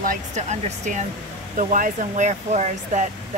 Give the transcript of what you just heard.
Likes to understand the whys and wherefores that